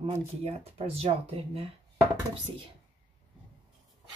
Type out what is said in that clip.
Mantijat për zgjati në tepsi.